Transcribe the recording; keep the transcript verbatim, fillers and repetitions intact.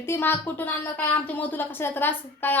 ती महाग कुठून आणणार काय? आमच्यामुळे तुला कशाला त्रास काय?